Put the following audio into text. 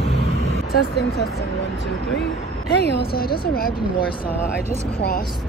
Testing, testing, 1, 2, 3. Hey y'all, so I just arrived in Warsaw. I just crossed.